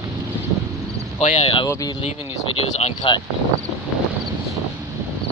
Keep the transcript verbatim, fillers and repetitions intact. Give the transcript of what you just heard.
Oh yeah, I will be leaving these videos uncut.